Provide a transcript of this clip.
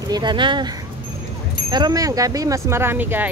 Dito na. Pero mayang gabi, mas marami, guys.